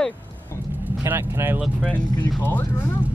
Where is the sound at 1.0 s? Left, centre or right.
Right.